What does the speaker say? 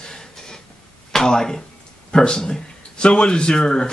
I like it, personally. So what is your...